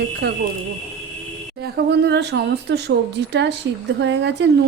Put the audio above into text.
অপেক্ষা করব। দেখো বন্ধুরা, সমস্ত সবজিটা সিদ্ধ হয়ে গেছে।